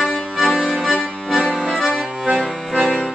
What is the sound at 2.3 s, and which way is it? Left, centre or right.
Accordion, centre.